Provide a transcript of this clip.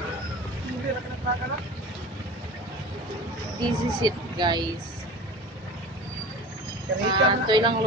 This is it, guys. Ito ilang.